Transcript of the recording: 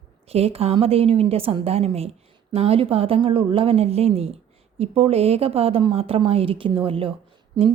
ഹേ കാമധേനുവിന്റെ സന്താനമേ, നാലു പാദങ്ങളുള്ളവനല്ലേ നീ? ഇപ്പോൾ ഏകപാദം മാത്രമായിരിക്കുന്നുവല്ലോ. നിന്റെ